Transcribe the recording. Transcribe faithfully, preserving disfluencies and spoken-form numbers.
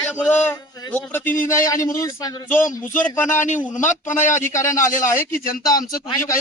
त्यामुळं लोकप्रतिनिधी नाही आणि म्हणून जो मुजोरपणा आणि उन्मादपणा या अधिकाऱ्यांना आलेला आहे की जनता आमचं कुणी काही.